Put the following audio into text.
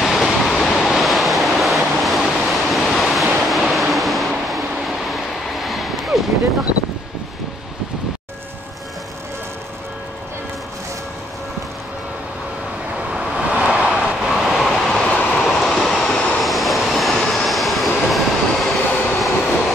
揺れた。